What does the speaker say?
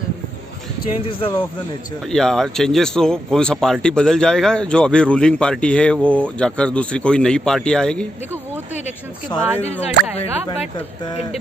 Change is the law of the nature. या changes तो कौन सा पार्टी बदल जाएगा? जो अभी रूलिंग पार्टी है वो जाकर दूसरी कोई नई पार्टी आएगी? देखो, वो तो इलेक्शंस के बाद ही रिजल्ट आएगा, बट करता है।